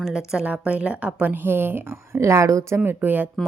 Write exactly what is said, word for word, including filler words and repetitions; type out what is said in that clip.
म्हणलं चला पहिलं आपण हे लाडूचं मिटूयात.